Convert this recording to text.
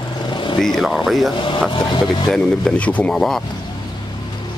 دي العربية. هفتح الباب الثاني ونبدأ نشوفه مع بعض.